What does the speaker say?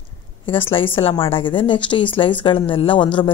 ಈಗ ಸ್ಲೈಸ್ ಎಲ್ಲ ಮಾಡಾಗಿದೆ. ನೆಕ್ಸ್ಟ್ ಈ ಸ್ಲೈಸ್ಗಳನ್ನೆಲ್ಲ ಒಂದ್ರ ಮೇಲೆ.